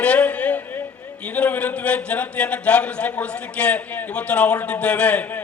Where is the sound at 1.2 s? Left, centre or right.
Centre.